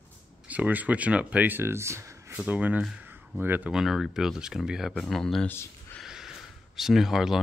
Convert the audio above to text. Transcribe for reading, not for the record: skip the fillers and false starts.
So we're switching up paces for the winter. We got the winter rebuild that's going to be happening on this. It's a new hardline.